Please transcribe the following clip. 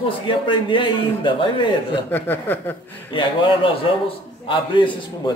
Consegui aprender ainda, vai vendo. E agora nós vamos abrir esse espumante.